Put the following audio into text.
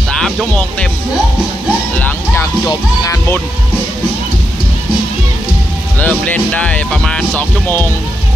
3 ชั่วโมงเต็ม หลังจากจบงานบุญ เริ่มเล่นได้ประมาณ 2 ชั่วโมง